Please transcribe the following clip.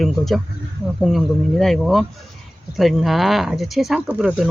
거죠. 공룡금입니다. 이거 오팔리나 아주 최상급으로 든.